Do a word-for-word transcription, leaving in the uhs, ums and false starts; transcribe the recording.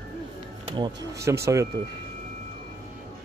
Вот, всем советую.